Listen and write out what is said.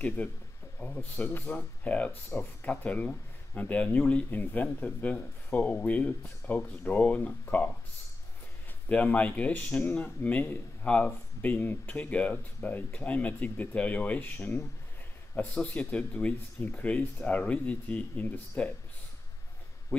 Horses, herds of cattle, and their newly invented four-wheeled ox-drawn carts. Their migration may have been triggered by climatic deterioration associated with increased aridity in the steppes.